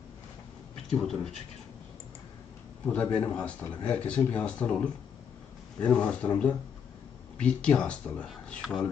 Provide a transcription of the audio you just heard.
Bitki fotoğrafı çekiyorum. Bu da benim hastalığım. Herkesin bir hastalığı olur. Benim hastalığım da bitki hastalığı. Şifalı.